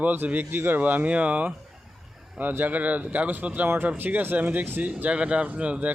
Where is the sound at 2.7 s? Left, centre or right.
Right.